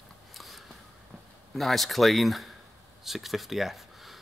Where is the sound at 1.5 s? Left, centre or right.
Centre.